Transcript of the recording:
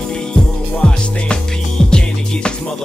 Worldwide stampede, can to get these mother.